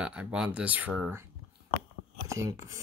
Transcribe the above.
I bought this for, I think,